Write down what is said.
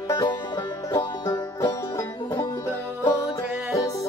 You go dress.